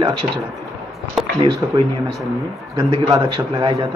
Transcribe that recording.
अक्षत चढ़ाते हैं। नहीं, उसका कोई नियम ऐसा नहीं है। गंध के बाद अक्षत लगाया जाता।